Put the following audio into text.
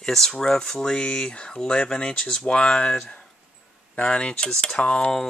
It's roughly 11 inches wide, 9 inches tall,